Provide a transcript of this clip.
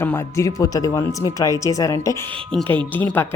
అదిరిపోతుంది. వన్స్ మీరు ట్రై చేశారంటే ఇంకా ఇడ్లీని పక్కన.